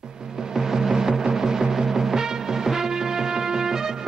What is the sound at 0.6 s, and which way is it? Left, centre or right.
Music, centre.